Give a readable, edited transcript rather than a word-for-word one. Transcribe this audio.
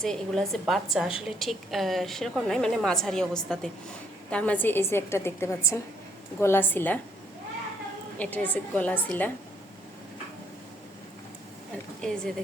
যে এগুলো যে বাচ্চা আসলে ঠিক সেরকম নয়, মানে মাঝারি অবস্থাতে। তার মাঝে এই যে একটা দেখতে পাচ্ছেন গলা শিলা, এটা হচ্ছে গলা শিলা। আর এই যে।